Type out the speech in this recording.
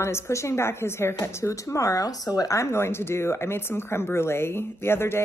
Is pushing back his haircut to tomorrow. So what I'm going to do, I made some creme brulee the other day.